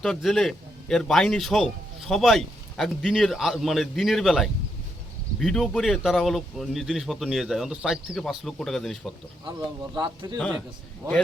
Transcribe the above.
জেলে এর বাহিনী সহ সবাই এক দিনের মানে দিনের বেলায় ভিডিও করে তারা হলো জিনিসপত্র নিয়ে যায়, অন্তত 4 থেকে 5 লক্ষ টাকা জিনিসপত্র। হ্যাঁ।